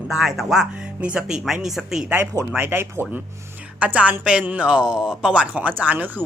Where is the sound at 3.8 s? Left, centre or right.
Right.